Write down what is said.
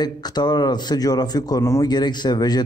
Kıtalar arası coğrafi konumu gerekse.